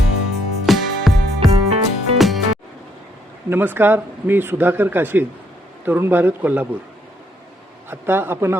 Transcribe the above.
नमस्कार, मी सुधाकर काशीद, तरुण भारत, कोल्हापूर. आत्ता आपण.